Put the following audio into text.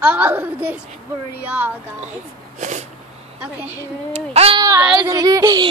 All of this for y'all guys. Okay.